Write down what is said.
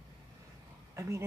I mean,